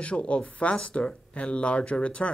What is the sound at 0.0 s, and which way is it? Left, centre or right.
Speech, left.